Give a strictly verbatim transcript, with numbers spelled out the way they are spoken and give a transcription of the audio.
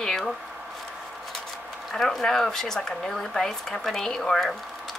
I don't know if she's like a newly based company or